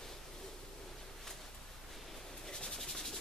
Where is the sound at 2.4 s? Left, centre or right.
Centre.